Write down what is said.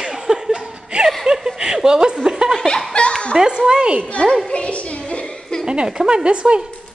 What was that? This way. Hurry. I know. Come on, this way.